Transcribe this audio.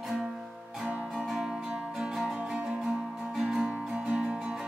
(no speech)